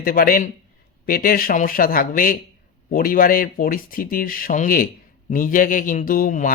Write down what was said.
যেতে পারেন। পেটের সমস্যা থাকবে। পরিবারের পরিস্থিতির সঙ্গে নিজেকে কিন্তু।